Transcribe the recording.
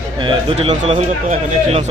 দুটি লঞ্চ চলাচল করতো, এখন একটি লঞ্চ।